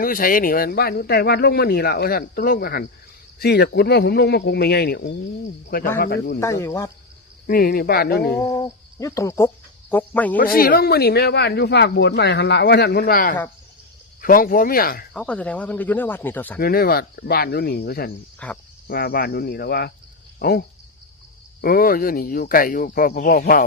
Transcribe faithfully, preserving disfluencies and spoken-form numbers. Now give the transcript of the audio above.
อยู่ไสนี่มันบ้านอยู่ใต้วัดลงมานี่ละว่าซั่นต้องลงไปหันซี่จากกุดมาผมลงมากงไม่ไงนี่โอ้เขาเจะพากันอยู่นี่ ใต้วัด นี่นี่บ้านอยู่นี่ โอ้อยู่ตรงกกกกไม้ มันสี่ลงมานี่แม่บ้านอยู่ฝากโบสถ์ใหม่หันละว่าซั่นเพิ่นว่า ครับ สองผัวเมีย เอาก็แสดงว่ามันก็อยู่ในวัดนี่ตัวสัน อยู่ในวัดบ้านอยู่นี่ว่าซั่น ครับ ว่าบ้านอยู่นี่แล้วว่า เอ้าเอออยู่นี่อยู่ใกล้อยู่พ่อพ่อพ่อพ่อ